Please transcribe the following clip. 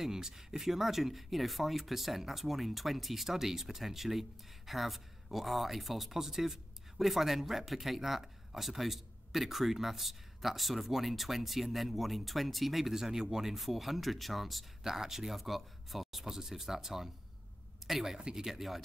If you imagine, 5%, that's 1 in 20 studies potentially have or are a false positive. Well, if I then replicate that, I suppose, bit of crude maths, that's sort of 1 in 20 and then 1 in 20. Maybe there's only a 1 in 400 chance that actually I've got false positives that time. Anyway, I think you get the idea.